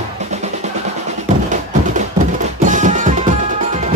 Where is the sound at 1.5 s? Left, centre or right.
Right.